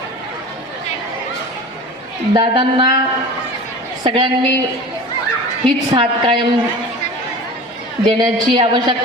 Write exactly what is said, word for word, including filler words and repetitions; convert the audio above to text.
दादांना सगळ्यांनी हीच साथ कायम देण्याची आवश्यकता.